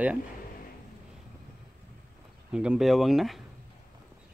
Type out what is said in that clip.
Ayan. Hanggang bewang na.